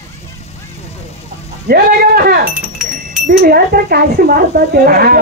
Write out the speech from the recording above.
ಏನಾಗ್ಯದ? ನೀನ್ ಹೇಳ್ತಾರೆ ಕಾಳಜಿ ಮಾಡ್ತಾ.